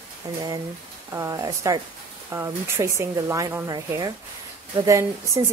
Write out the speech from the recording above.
And then I start retracing the line on her hair. But then since